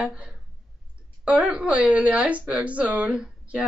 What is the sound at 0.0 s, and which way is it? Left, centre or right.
A woman's voice, centre.